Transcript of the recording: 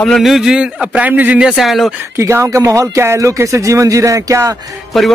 हम लोग prime news India से आए लोग कि गांव का माहौल क्या है, लोग कैसे जीवन जी रहे हैं, क्या परिवर्तन।